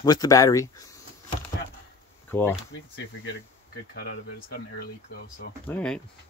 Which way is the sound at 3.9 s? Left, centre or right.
Left.